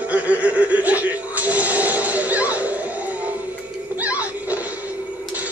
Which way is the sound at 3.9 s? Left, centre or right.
Centre.